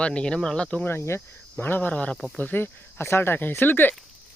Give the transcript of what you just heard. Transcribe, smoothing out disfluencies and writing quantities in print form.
இன்றைக்கி என்னமோ நல்லா தூங்குறாங்க. மழை வர வர போகுது, அசால்ட்டாக இருக்காங்க. சிலுக்கு.